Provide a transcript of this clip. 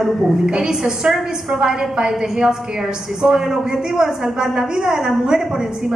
Salud pública. It is a service provided by the healthcare system Con el objetivo de salvar la vida de las mujeres por encima